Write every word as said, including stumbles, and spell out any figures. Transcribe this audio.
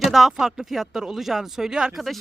Daha farklı fiyatlar olacağını söylüyor arkadaş.